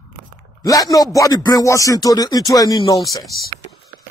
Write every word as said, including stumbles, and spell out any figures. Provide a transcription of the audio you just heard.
Let nobody brainwash you into, the, into any nonsense.